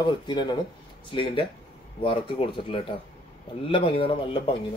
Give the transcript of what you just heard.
വൃത്തിയിൽ തന്നെയാണ് സ്ലീവിന്റെ വർക്ക് കൊടുത്തിട്ടുള്ളത് കേട്ടോ. നല്ല ഭംഗി എന്ന് പറഞ്ഞാൽ നല്ല ഭംഗി.